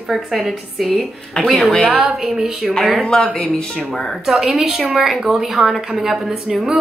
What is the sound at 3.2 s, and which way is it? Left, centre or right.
Speech, centre.